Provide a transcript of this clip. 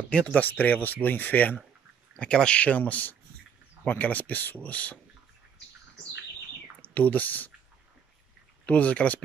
Dentro das trevas do inferno, aquelas chamas com aquelas pessoas. Todas aquelas